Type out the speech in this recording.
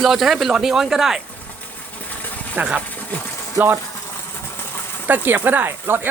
เราจะให้เป็นหลอดนีออนก็ได้ นะครับ หลอด ตะเกียบก็ได้หลอด